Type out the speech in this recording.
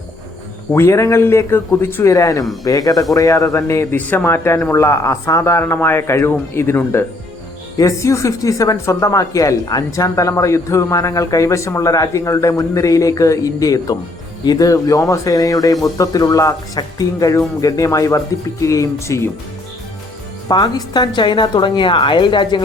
ഉയരങ്ങളിലേക്ക് കുതിച്ചുയരാനും വേഗത കുറയാതെ തന്നെ ദിശ മാറ്റാനുമുള്ള അസാധാരണമായ കഴിവും ഇതിനുണ്ട്. Su-57 സ്വന്തമാക്കിയാൽ അഞ്ചാം തലമുറ യുദ്ധവിമാനങ്ങൾ കൈവശമുള്ള രാജ്യങ്ങളുടെ മുൻനിരയിലേക്ക് ഇന്ത്യ എത്തും. ഇത് വ്യോമസേനയുടെ മൊത്തത്തിലുള്ള ശക്തിയും കഴിവും ഗണ്യമായി വർദ്ധിപ്പിക്കുകയും ചെയ്യും. പാകിസ്ഥാൻ, ചൈന തുടങ്ങിയ അയൽ രാജ്യങ്ങളെ.